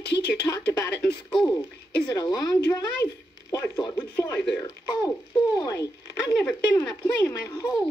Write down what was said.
Teacher talked about it in school. Is it a long drive? I thought we'd fly there. Oh, boy. I've never been on a plane in my whole